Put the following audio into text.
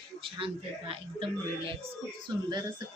शांतता, एकदम रिलॅक्स, खूप सुंदर असं.